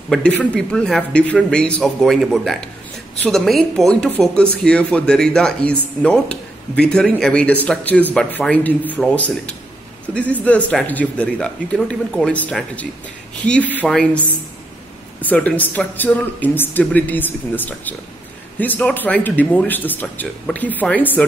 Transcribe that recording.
But different people have different ways of going about that. So the main point of focus here for Derrida is not withering away the structures, but finding flaws in it. So this is the strategy of Derrida. You cannot even call it strategy. He finds certain structural instabilities within the structure. He's not trying to demolish the structure, but he finds